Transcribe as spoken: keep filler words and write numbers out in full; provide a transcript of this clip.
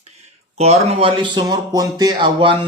Cornwallis समोर कोणते आव्हान?